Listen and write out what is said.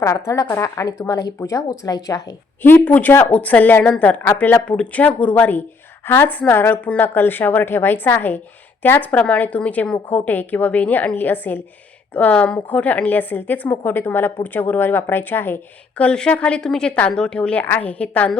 प्रार्थना करा आणि तुम्हाला ही पूजा उचलायची आहे. ही पूजा उचलल्यानंतर आपल्याला पुढच्या गुरुवारी हाच नारळ पुन्हा कलशावर ठेवायचा आहे. त्याचप्रमाणे तुम्ही जे मुखवटे किंवा वेणी आणली असेल, मुखवटे आणले असेल, तेच मुखवटे तुम्हाला पुढच्या गुरुवारी वापरायचे आहे. कलशाखाली तुम्ही जे तांदूळ ठेवले आहे, हे तांदूळ.